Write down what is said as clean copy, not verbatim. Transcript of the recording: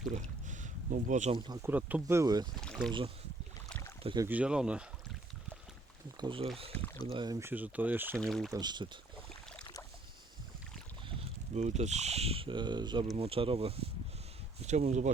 Które no uważam, akurat to były, tylko że tak jak zielone, tylko że wydaje mi się, że to jeszcze nie był ten szczyt. Były też żaby moczarowe. Chciałbym zobaczyć.